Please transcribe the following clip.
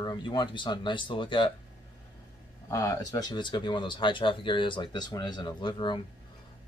Room. You want it to be something nice to look at, especially if it's going to be one of those high traffic areas like this one is in a living room.